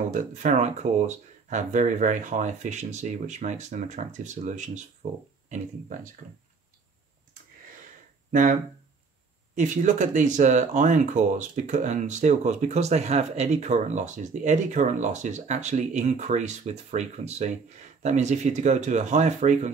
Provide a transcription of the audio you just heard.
That ferrite cores have very, very high efficiency, which makes them attractive solutions for anything basically. Now, if you look at these iron cores and steel cores, because they have eddy current losses, the eddy current losses actually increase with frequency. That means if you go to a higher frequency,